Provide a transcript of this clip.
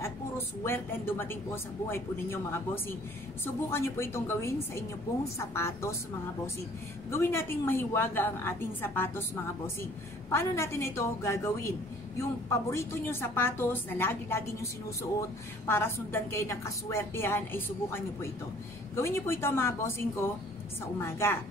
At puro swerte ang dumating po sa buhay po ninyo, mga bossing. Subukan niyo po itong gawin sa inyo pong sapatos, mga bossing. Gawin nating mahiwaga ang ating sapatos, mga bossing. Paano natin ito gagawin? Yung paborito niyo sapatos na lagi-lagi niyo sinusuot para sundan kayo ng kaswertehan ay subukan niyo po ito. Gawin niyo po ito, mga bossing ko, sa umaga.